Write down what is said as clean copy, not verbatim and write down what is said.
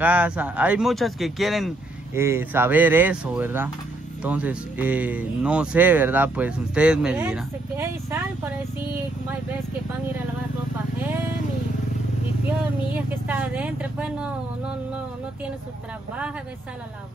Casa. Hay muchas que quieren saber eso, ¿verdad? Entonces, no sé, ¿verdad? Pues ustedes me dirán. Que ellos salen por decir, como hay veces que van a ir a lavar ropa ajena y peor, mi hija que está adentro, pues no tiene su trabajo, a veces sale a lavar.